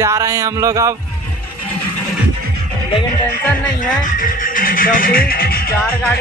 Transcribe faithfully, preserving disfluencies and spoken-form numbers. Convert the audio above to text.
जा रहे हैं हम लोग अब, लेकिन टेंशन नहीं है क्योंकि चार गाड़ी।